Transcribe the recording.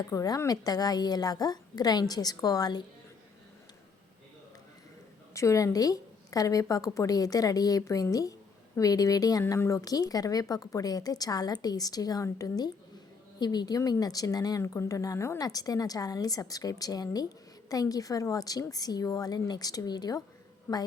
కూడా మెత్తగా అయ్యేలాగా గ్రైండ్ చేసుకోవాలి. చూడండి, కరివేపాకు పొడి అయితే రెడీ అయిపోయింది. వేడి వేడి అన్నంలోకి కరివేపాకు పొడి అయితే చాలా టేస్టీగా ఉంటుంది. ఈ వీడియో మీకు నచ్చిందని అనుకుంటున్నాను. నచ్చితే నా ఛానల్ని సబ్స్క్రైబ్ చేయండి. Thank you for watching. See you all in next video. Bye.